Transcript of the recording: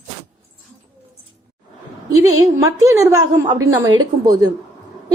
இதே மத்திய நிர்வாகம் அப்படின்னு நம்ம எடுக்கும்போது